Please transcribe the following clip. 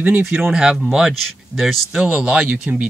Even if you don't have much, there's still a lot you can be